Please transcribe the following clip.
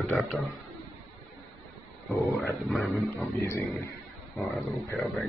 Adapter, or at the moment I'm using my little power bank.